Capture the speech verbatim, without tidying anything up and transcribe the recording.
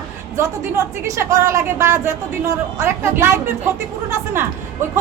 যতদিন ওর চিকিৎসা করা লাগে বা যতদিন ওর একটা লাইফের ক্ষতিপূরণ আছে না, ওই।